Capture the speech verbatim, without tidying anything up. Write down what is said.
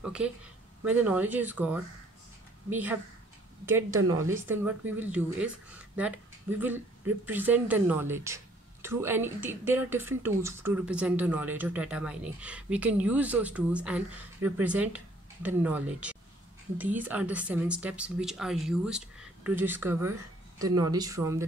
Okay, when the knowledge is got, we have get the knowledge, then what we will do is that we will represent the knowledge through any, the, there are different tools to represent the knowledge of data mining. We can use those tools and represent the knowledge. These are the seven steps which are used to discover the knowledge from the